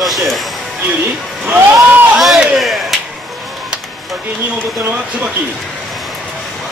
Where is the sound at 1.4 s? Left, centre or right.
Right.